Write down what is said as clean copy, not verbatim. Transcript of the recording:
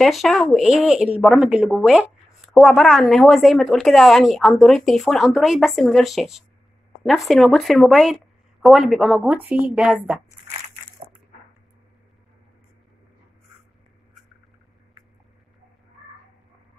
الشاشة وإيه البرامج اللي جواه. هو عبارة عن ان هو زي ما تقول كده يعني اندرويد، تليفون اندرويد بس من غير شاشة. نفس اللي موجود في الموبايل هو اللي بيبقى موجود في الجهاز ده.